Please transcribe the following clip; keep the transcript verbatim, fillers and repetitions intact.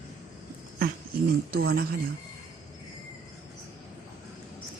อ่ะ อีกหนึ่งตัวนะคะเดี๋ยว